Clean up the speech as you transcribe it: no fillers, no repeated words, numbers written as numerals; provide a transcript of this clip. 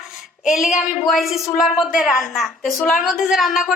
এই লিগে আমি বয়াইছি চুলার মধ্যে রান্না। তো চুলার মধ্যে যে রান্না।